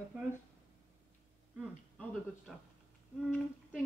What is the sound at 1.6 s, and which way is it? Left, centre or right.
Speech, centre.